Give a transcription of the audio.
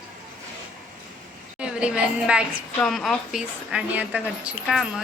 Everyone, back from office आणि आता घरची कामं.